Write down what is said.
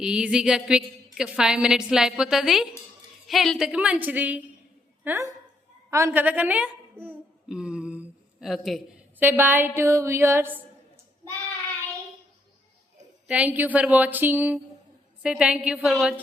ఈజీగా క్విక్ 5 మినిట్స్లో అయిపోతుంది, హెల్త్కి మంచిది. ఆ? అవును కదా Kannayya? Okay, say bye to viewers. Bye. Thank you for watching. Say thank you for watching.